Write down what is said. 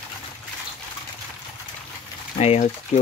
Này.